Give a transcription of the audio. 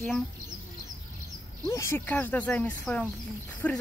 Niech się każda zajmie swoją fryzurą.